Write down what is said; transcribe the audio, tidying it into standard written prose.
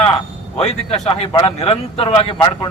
ವೈದಿಕ ಶಾಹಿ ಬಹಳ ನಿರಂತರವಾಗಿ ಮಾಡ್ಕೊಂಡು.